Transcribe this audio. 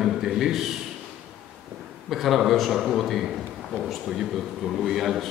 Ημιτελής. Με χαρά βεβαίως ακούω ότι όπως το γήπεδο του Τολού ή άλλες.